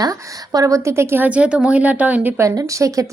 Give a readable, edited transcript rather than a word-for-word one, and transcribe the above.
পরবর্তীতে কী হয়, যেহেতু মহিলাটাও ইন্ডিপেন্ডেন্ট, সেক্ষেত্রে।